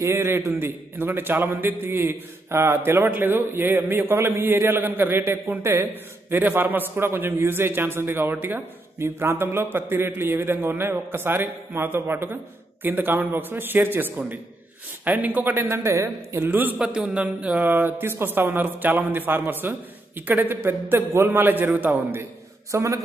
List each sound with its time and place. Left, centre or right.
0.0 s a man's voice: right
16.7 s a man's voice: centre
22.7 s a man's voice: right